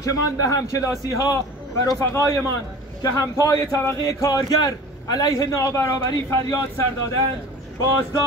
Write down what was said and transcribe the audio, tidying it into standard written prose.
که من به همکلاسی ها و رفقایمان که همپای طبقه کارگر علیه نابرابری فریاد سردادند.